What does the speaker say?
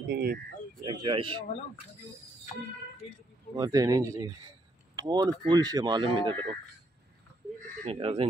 یک جایش. ما اینجا دیگه. اون پل شی معلوم میده درو. از این.